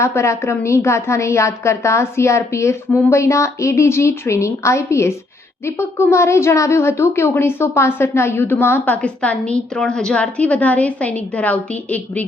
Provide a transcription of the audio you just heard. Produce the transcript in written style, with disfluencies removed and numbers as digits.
પરાક્રમની ગાથાને યાદ કરતા સીઆરપીએફ મુંબઈના ADG training IPS દીપક કુમારે જણાવ્યું હતું કે 1965ના યુદ્ધમાં પાકિસ્તાનની 3000થી વધારે સૈનિક ધરાવતી એક.